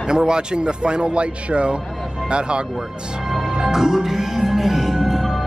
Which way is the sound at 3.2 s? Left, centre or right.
Centre.